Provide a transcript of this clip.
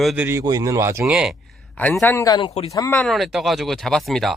보여드리고 있는 와중에 안산 가는 콜이 3만원에 떠가지고 잡았습니다.